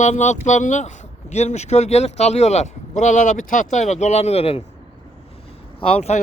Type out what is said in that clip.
Bunların altlarına girmiş gölgelik kalıyorlar. Buralara bir tahtayla dolanıverelim. Altay.